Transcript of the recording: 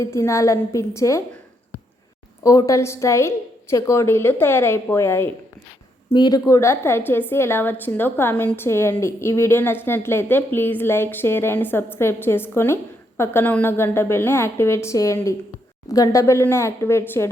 తినాలనిపించే hotel style చకోడీలు తయారైపోయాయి. మీరు కూడా try చేసి ఎలా వచ్చిందో కామెంట్ చేయండి. ఈ వీడియో నచ్చినట్లయితే please like, share and subscribe చేసుకొని పక్కన ఉన్న గంట బెల్ని యాక్టివేట్ చేయండి. గంట బెల్లుని యాక్టివేట్ చేయడం.